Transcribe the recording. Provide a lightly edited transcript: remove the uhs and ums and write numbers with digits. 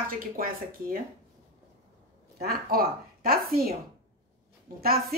Aqui com essa aqui, tá? Ó, tá assim, ó. Não tá assim?